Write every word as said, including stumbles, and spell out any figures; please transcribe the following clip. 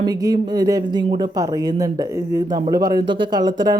അനാമികയും രേവതിയും കൂടെ പറയുന്നുണ്ട്, ഇത് നമ്മൾ പറയുന്നതൊക്കെ കള്ളത്തരാണ്.